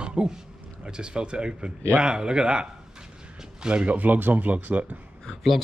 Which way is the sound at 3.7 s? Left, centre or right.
Right.